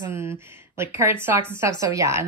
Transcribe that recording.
And like cardstocks and stuff. So yeah, and